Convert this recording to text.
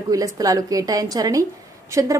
ఇళ్ల స్థలాలు కేటాయించారని చంద్ర.